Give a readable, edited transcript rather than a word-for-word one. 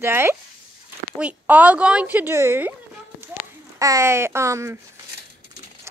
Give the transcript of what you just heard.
Today we are going to do a.